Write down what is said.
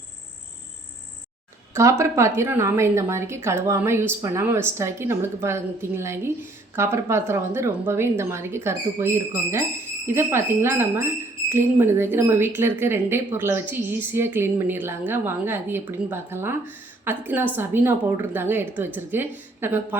Copper பாத்திரம் நாம் இந்த மாதிரிக்கு கழுவாமல் யூஸ் பண்ணாமல் வச்சிட்டாக்கி நம்மளுக்கு பார்த்தீங்களாக்கி காப்பர் பாத்திரம் வந்து ரொம்பவே இந்த மாதிரிக்கு கருத்து போய் இருக்குங்க. இதை பார்த்திங்கன்னா நம்ம க்ளீன் பண்ணுறதுக்கு நம்ம வீட்டில் இருக்க ரெண்டே பொருளை வச்சு ஈஸியாக க்ளீன் பண்ணிடலாங்க. வாங்க அது எப்படின்னு பார்க்கலாம். அதுக்கு நான் சபீனா பவுட்ரு தாங்க எடுத்து வச்சுருக்கேன். நம்ம.